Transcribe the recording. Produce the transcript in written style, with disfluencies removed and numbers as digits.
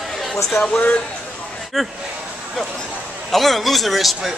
What's that word? No. I want to loserish, but.